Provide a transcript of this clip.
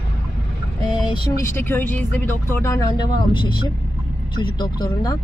Şimdi işte Köyceğiz'de bir doktordan randevu almış eşim. Çocuk doktorundan.